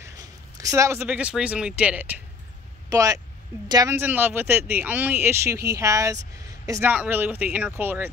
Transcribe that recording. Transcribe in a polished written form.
So that was the biggest reason we did it. But Devin's in love with it. The only issue he has is not really with the intercooler.